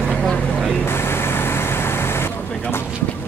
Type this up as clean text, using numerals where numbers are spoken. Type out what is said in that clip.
Tengamos.